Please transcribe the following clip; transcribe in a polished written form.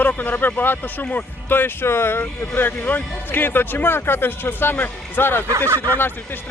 Року наробив багато шуму той, що проєкт «Вогонь». Скажіть, то чи можна сказати, що саме зараз, 2012-2013